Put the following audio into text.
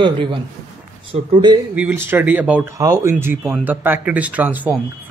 Hello everyone. So today we will study about how in GPON the packet is transformed